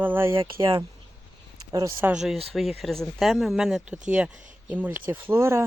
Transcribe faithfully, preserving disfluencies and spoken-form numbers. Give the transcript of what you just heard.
Як я розсаджую свої хризантеми. У мене тут є і мультифлора.